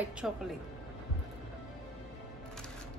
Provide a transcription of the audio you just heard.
Chocolate.